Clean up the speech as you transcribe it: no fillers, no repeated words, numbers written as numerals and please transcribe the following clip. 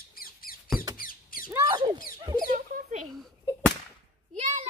No! Stop coughing. Yellow.